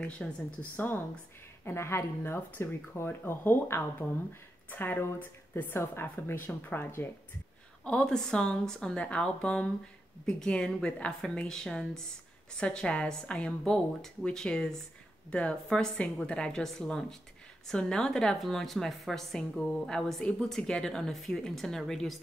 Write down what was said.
Into songs, and I had enough to record a whole album titled The Self-Affirmation Project. All the songs on the album begin with affirmations such as I Am Bold, which is the first single that I just launched. So now that I've launched my first single, I was able to get it on a few internet radio